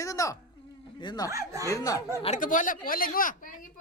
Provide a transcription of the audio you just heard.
ഇരുന്നോ ഇരുന്നോ ഇരുന്നോ, അടുക്ക് പോലെ പോലെ ഇങ്ങ് വാ.